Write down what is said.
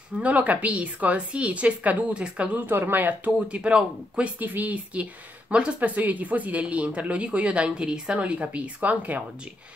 Non lo capisco, sì, c'è scaduto, è scaduto ormai a tutti, però questi fischi, molto spesso io i tifosi dell'Inter, lo dico io da interista, non li capisco, anche oggi.